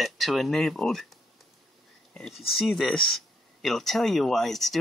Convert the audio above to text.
Set to enabled. And if you see this, it'll tell you why it's doing.